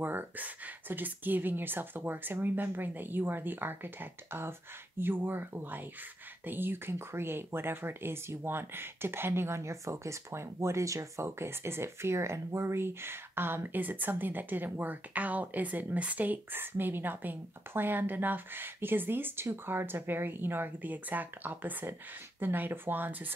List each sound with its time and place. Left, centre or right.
0.0 s speech: right